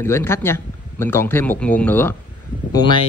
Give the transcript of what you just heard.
Mình gửi anh khách nha. Mình còn thêm một nguồn nữa. Nguồn này.